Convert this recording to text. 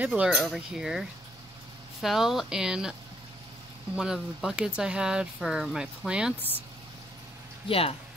Nibbler over here fell in one of the buckets I had for my plants. Yeah.